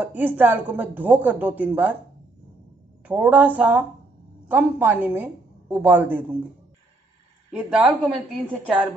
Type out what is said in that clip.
इस दाल को मैं धोकर 2-3 बार थोड़ा सा कम पानी में उबाल दे दूंगी। ये दाल को मैं 3 से 4